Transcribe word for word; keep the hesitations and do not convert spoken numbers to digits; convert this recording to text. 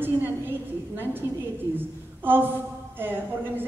nineteen eighties of uh, organizations.